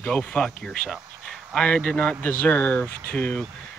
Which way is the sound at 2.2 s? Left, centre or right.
Left.